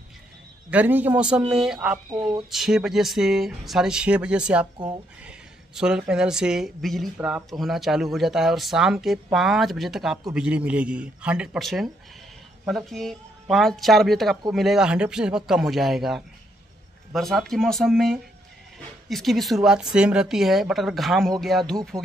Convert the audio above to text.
गर्मी के मौसम में आपको 6 बजे से 6:30 बजे से आपको सोलर पैनल से बिजली प्राप्त होना चालू हो जाता है और शाम के 5 बजे तक आपको बिजली मिलेगी 100%, मतलब कि 5-4 बजे तक आपको मिलेगा 100%, कम हो जाएगा। बरसात के मौसम में इसकी भी शुरुआत सेम रहती है, बट अगर घाम हो गया, धूप हो